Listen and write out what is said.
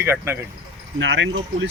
घटना घडली. नारायणगाव पोलीस.